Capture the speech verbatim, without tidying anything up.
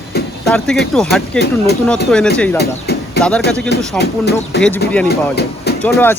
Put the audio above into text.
তার থেকে একটু হাটকে একটু নতুনত্ব এনেছে এই দাদা। দাদার কাছে কিন্তু সম্পূর্ণ ভেজ বিরিয়ানি পাওয়া যায়। চলো আজ।